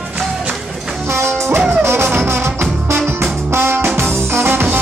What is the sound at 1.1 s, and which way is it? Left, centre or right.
Music, right.